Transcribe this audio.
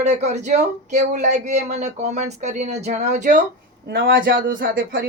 કરજો. કેવું લાગ્યું એ મને કોમેન્ટ્સ કરીને જણાવજો. નવા જાદુ સાથે ફરી.